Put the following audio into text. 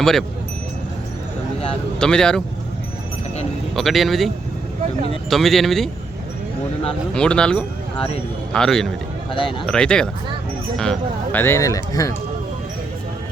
Number చెప్పు. 96. 96. 18. 18. 9. 98. 34. 34. 68. 68. పదైనా? రైతే కదా? పదైనాలే.